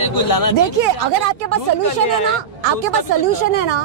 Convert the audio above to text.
देखिए, अगर आपके पास सोल्यूशन है ना, आपके पास सोल्यूशन है ना।